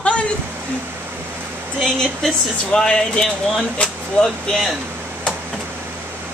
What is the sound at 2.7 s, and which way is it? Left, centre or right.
Speech, centre.